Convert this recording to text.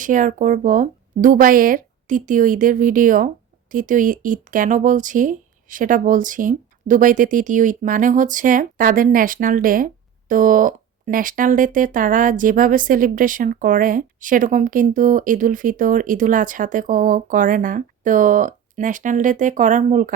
Share করব দুবাইয়ের তৃতীয় ঈদের ভিডিও। তৃতীয় ঈদ কেন বলছি সেটা বলছি। দুবাইতে তৃতীয় ঈদ মানে হচ্ছে তাদের ন্যাশনাল ডে। তো ন্যাশনাল ডেতে তারা যেভাবে সেলিব্রেশন করে সেরকম কিন্তু ঈদুল ফিতর, ঈদুল আজহাতে করে না। তো ন্যাশনাল ডেতে করার মূল